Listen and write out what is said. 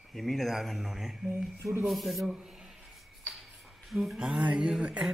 හිමීට දාගන්න ඕනේ. මේ චූටි කෝට් එක. Are you?